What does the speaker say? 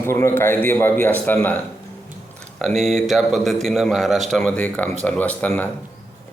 पूर्ण कायदीय बाबी असताना आणि त्या पद्धतीनं महाराष्ट्रामध्ये काम चालू असताना.